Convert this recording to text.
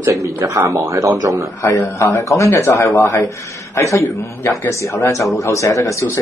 正面嘅盼望喺當中啊。係啊，嚇，講緊嘅就係話係喺7月5日嘅時候咧，就路透社一個消息。